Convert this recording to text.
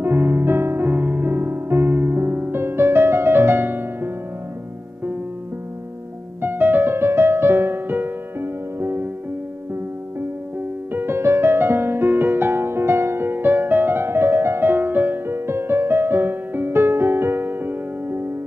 (no speech)